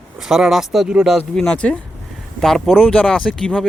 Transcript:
সারা রাস্তা জুড়ে ডাস্টবিন আছে, তারপরেও যারা আসে কিভাবে।